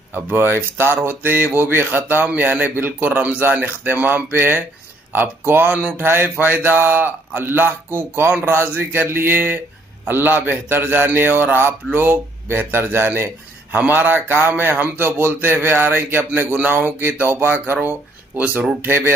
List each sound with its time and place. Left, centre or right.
0.1 s a man's voice: right
18.8 s a man's voice: right